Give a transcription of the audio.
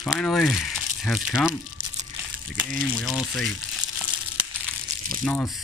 Finally, it has come. The game we all saved. But not.